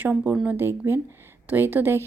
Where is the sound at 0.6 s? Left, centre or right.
Right.